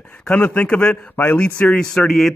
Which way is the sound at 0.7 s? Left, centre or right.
Left.